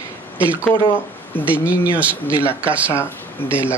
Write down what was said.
El coro de niños de la Casa de la